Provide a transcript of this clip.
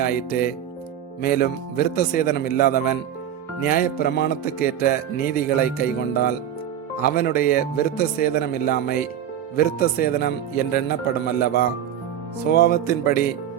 ஆயிற்றே. மேலும் விருத்த சேதனம் இல்லாதவன் நியாயப்பிரமாணத்துக்கேற்ற நீதிகளை கைக்கொண்டால் அவனுடைய விருத்த சேதனம் இல்லாமை விருத்த சேதனம் என்றெண்ணப்படும் அல்லவா? சுபாவத்தின்படி